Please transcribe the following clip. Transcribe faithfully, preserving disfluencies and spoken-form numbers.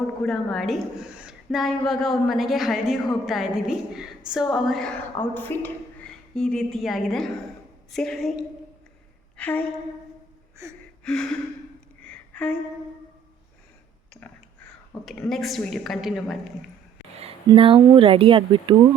ಕೂಡ ಮಾಡಿ. ನಾವಿವಾಗ ಅವ್ರ ಮನೆಗೆ ಹಳದಿಗೆ ಹೋಗ್ತಾ ಇದ್ದೀವಿ. So hour outfit ಈ ರೀತಿಯಾಗಿದೆ. Say hi, hi, hi. Okay, next video continue ಮಾಡ್ತೀನಿ. ನಾವು ರೆಡಿ ಆಗಿಬಿಟ್ಟು.